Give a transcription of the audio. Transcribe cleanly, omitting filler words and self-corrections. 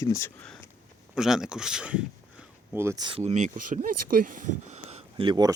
Східницю вже не курсує. Вулиця Соломії Крушельницької. Ліворуч.